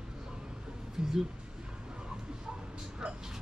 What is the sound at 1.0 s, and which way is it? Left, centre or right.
Music, centre.